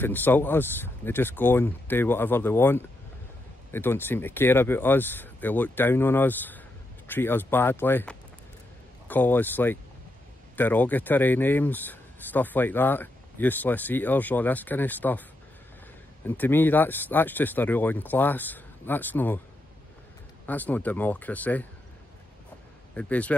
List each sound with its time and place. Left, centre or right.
0.0 s speech: centre
16.3 s speech: centre
20.4 s speech: centre
22.9 s speech: centre